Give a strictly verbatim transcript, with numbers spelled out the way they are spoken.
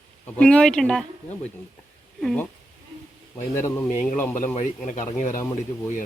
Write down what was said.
അപ്പോൾ നിങ്ങൾ പോയിട്ടുണ്ടോ? ഞാൻ പോയിട്ടുണ്ട്. അപ്പോൾ വൈകുന്നേരം ഒന്ന് മീങ്കുളം അമ്പലം വഴി ഇങ്ങനെ കറങ്ങി വരാൻ വേണ്ടിയിട്ട് പോവുകയാണ്.